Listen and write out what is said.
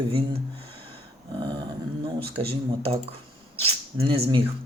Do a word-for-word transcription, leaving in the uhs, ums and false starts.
Він, е, ну, скажімо так, не зміг.